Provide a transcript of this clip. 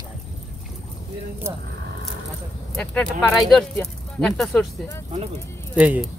একটা একটা পাড়াই ধরছে, একটা সরছে। এই।